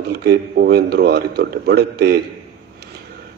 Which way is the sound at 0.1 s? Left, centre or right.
Right.